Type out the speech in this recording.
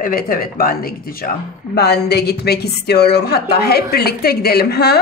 Evet, ben de gideceğim. Ben de gitmek istiyorum. Hatta hep birlikte gidelim. Ha?